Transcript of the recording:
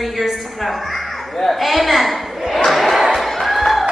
Years to come. Yes. Amen.